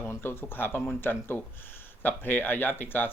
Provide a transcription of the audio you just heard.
hontu dukkhā pamuñcantu. Sabbe aññātikā